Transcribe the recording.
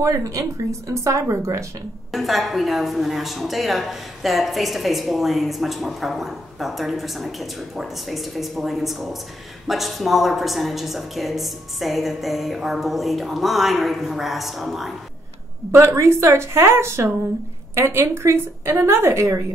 An increase in cyberaggression. In fact, we know from the national data that face-to-face bullying is much more prevalent. About 30% of kids report this face-to-face bullying in schools. Much smaller percentages of kids say that they are bullied online or even harassed online. But research has shown an increase in another area.